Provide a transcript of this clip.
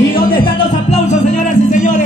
¿Y dónde están los aplausos, señoras y señores?